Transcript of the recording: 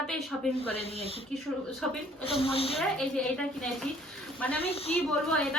Shopping করে নিয়েছি। কি শপিং? এটা মন্দিরে এই যে এটা কিনেছি, মানে আমি কি বলবো, এটা।